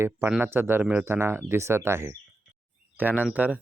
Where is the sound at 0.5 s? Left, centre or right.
Right.